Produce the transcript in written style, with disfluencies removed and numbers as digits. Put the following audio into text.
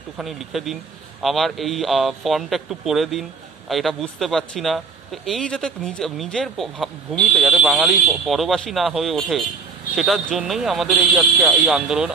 একটুখানি লিখে দিন, আমার এই ফর্মটা একটু পড়ে দিন, এটা বুঝতে পারছি না। তো এই যাতে নিজের ভূমিতে যাতে বাঙালি পরবাসী না হয়ে ওঠে, সেটার জন্যই আমাদের এই আজকে এই আন্দোলন।